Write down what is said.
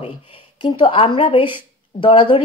কিন্তু আমরা বেশ দরাদরি।